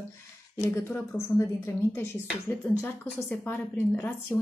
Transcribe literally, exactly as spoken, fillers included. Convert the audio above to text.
Legătură profundă dintre minte și suflet, încearcă să o separe prin rațiune.